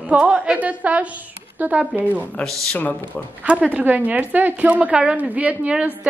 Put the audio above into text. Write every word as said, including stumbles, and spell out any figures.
Po, edhe thash do ta blej unë. Është shumë e bukur. Hape, tregoj njerëzve, kjo më ka rënë vjet, njerëz.